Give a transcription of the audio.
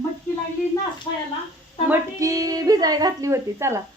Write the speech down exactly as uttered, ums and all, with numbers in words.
मटकी लागली नास व्हायला. मटकी भिजाय घातली होती. चला.